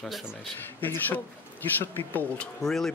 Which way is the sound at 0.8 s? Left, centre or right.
Left.